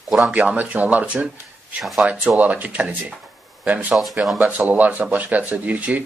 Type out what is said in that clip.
Quran qiyamət günü onlar üçün şəfaətçi olaraq ki, gələcək. Və misal üçün Peyğəmbər sallallahu əleyhi və səlləm başqa hədisdə deyir ki,